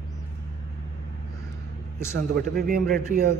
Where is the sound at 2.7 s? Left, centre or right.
Right.